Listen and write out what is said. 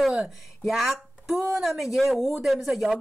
약분 하면 얘 O 되면서 여기.